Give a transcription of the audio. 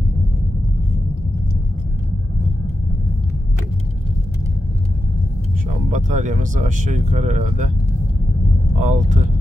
Şu an bataryamız aşağı yukarı herhalde 6.